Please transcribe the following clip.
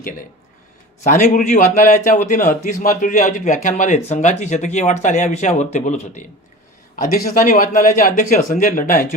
केले. साने गुरुजी वाचनालयाच्या वतीनं 30 मार्च रोजी आयोजित व्याख्यानमालेत संघाची शतकीय वाटचाल या विषयावर ते बोलत होते. अध्यक्षस्थानी वाचनालयाचे अध्यक्ष संजय लड्डा यांची.